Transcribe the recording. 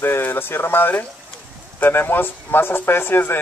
De la Sierra Madre. Tenemos más especies de